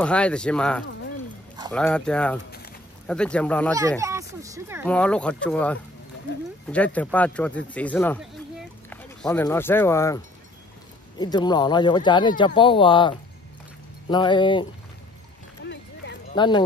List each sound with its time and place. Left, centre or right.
0.0 s speech: centre
4.0 s speech: centre
4.8 s speech: centre
15.6 s a sound: left
16.3 s speech: centre